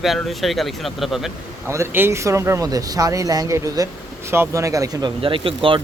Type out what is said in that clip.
Banarasi sari collection আপনারা পাবেন। আমাদের এই শোরুমটার মধ্যে শাড়ি, লেহেঙ্গা, এটুজের সব ধরনের কালেকশন পাবেন। যারা একটু।